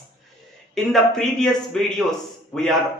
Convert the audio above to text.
In the previous videos, we are